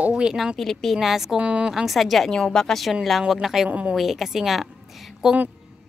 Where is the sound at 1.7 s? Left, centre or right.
Centre.